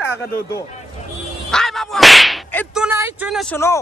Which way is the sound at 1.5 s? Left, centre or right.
Centre.